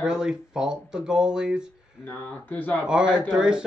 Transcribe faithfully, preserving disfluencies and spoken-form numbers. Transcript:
Really fault the goalies. Nah, because uh, All right, three.